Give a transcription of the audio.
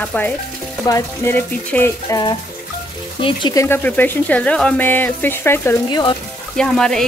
पाए। बाद मेरे पीछे ये चिकन का प्रिपरेशन चल रहा है और मैं फ़िश फ्राई करूँगी। और ये हमारा एक।